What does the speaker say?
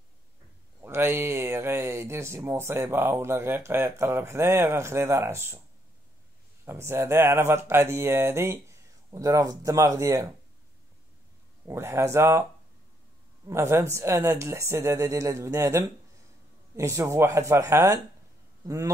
غيدير شي مصيبة ولا غيقرب حدايا غنخليه دار عشو. بس هذا يعرف هاد القضية هادي ودارها في الدماغ ديالو. والحاجة ما فهمتش أنا هاد الحسد هذا ديال هاد بنادم، يشوف واحد فرحان.